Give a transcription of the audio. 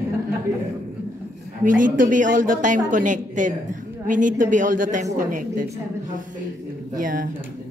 We need to be all the time connected. We need to be all the time connected. Have faith in that we can.